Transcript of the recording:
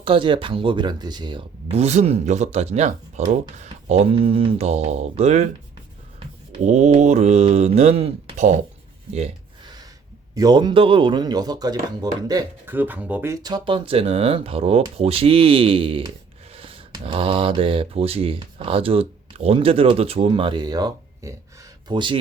가지의 방법이란 뜻이에요. 무슨 여섯 가지냐? 바로 언덕을 오르는 법. 예. 언덕을 오르는 여섯 가지 방법인데 그 방법이 첫 번째는 바로 보시. 아, 네, 보시. 아주 언제 들어도 좋은 말이에요. 예. 보시.